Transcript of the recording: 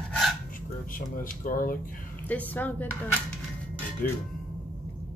Just grab some of this garlic. They smell good though. They do.